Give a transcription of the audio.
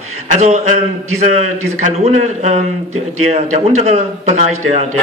Also diese Kanone, der untere Bereich, der